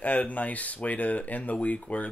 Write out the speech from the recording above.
A nice way to end the week where